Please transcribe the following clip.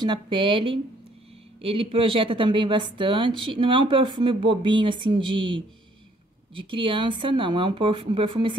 Na pele. Ele projeta também bastante. Não é um perfume bobinho, assim, de criança, não. É um perfume, assim,